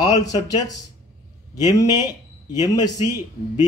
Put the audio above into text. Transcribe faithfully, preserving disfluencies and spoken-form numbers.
All subjects M A, M S C, B.